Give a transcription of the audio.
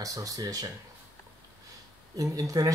Association. In